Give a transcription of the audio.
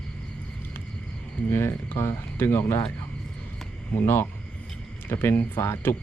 อย่างนี้ก็ดึงออกได้ หมุนออก จะเป็นฝาจุก